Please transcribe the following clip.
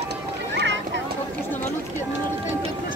Otwórz na malutkie, na maluteńkie.